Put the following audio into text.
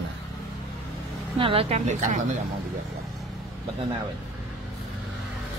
ណាឥឡូវកាន់ នេះកាន់ទៅនេះអាមកពីបិទនៅណាវិញ?